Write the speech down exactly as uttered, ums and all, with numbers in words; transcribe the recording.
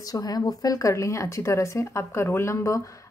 जो हैं वो फिल कर ली हैं अच्छी तरह से, आपका रोल नंबर।